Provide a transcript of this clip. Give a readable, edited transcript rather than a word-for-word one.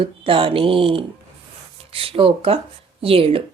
ಶ್ಲೋಕ 7.